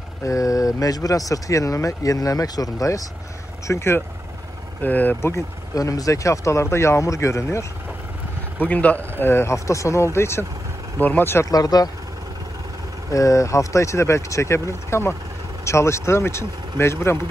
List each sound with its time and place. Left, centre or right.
0.2 s speech: left
3.6 s speech: left
4.8 s speech: left
5.8 s speech: left
8.5 s speech: left
9.2 s speech: left
11.0 s speech: left
11.4 s speech: left
13.1 s speech: left